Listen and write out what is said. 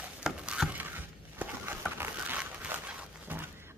Yeah.